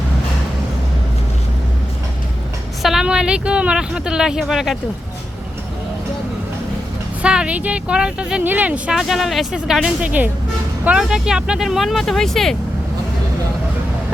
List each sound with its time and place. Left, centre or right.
2.8 s a woman's voice: centre
7.2 s a woman's voice: centre
8.4 s speech: right
8.9 s speech: centre
10.0 s speech: right
11.0 s speech: centre